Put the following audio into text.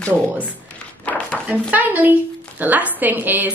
Those. And finally, the last thing is